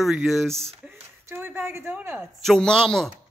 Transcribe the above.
There he is. Joey Bag of Donuts. Joe Mama.